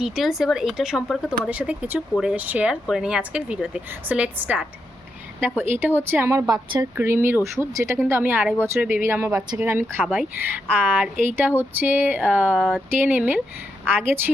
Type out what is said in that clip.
Details এবার এইটা সম্পর্কে তোমাদের সাথে কিছু করে শেয়ার করে নিই আজকের ভিডিওতে। So let's start. দেখো, এটা হচ্ছে আমার বাচ্চার কৃমির ওষুধ, যেটা কিন্তু আমি 2.5 বছরের বেবির আমার বাচ্চাকে আমি খাবাই। আর এইটা হচ্ছে 10 ml, আগে ছিল।